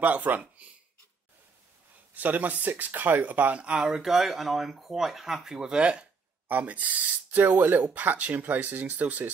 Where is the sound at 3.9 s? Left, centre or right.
Centre.